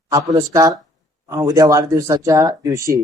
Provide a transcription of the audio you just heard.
हा पुरस्कार उद्या वाढदिवसाच्या दिवशी.